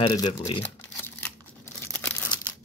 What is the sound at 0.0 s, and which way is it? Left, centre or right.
Speech, left.